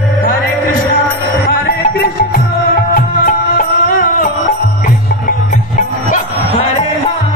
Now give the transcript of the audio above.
Hare Krishna, Hare Krishna, Krishna Krishna, Hare.